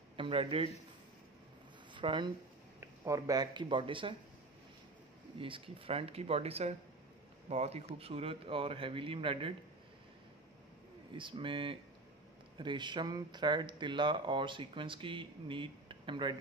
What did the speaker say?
Embroidered front और back की bodies है। ये इसकी फ्रंट की बॉडीस है, बहुत ही खूबसूरत और हैवीली एम्ब्रॉयडर्ड। इसमें रेशम, थ्रेड, तिल्ला और सीक्वेंस की नीट एम्ब्रॉयडरी।